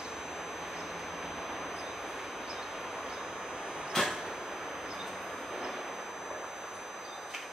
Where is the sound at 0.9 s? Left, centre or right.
Centre.